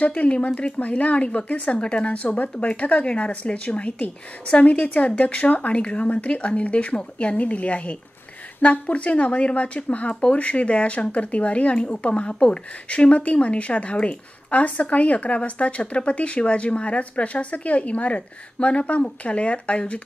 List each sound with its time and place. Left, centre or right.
0.0 s speech: left